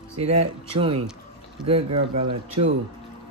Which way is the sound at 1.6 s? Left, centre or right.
Centre.